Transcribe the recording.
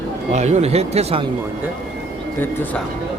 아, 이거는 해태상이 뭐인데? 해태상.